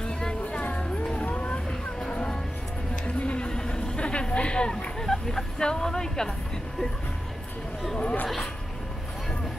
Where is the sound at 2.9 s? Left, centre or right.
Left.